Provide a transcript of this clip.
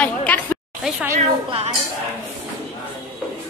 Cắt phải xoay ngược lại.